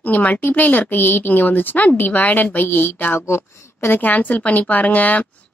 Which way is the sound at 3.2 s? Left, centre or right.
Left.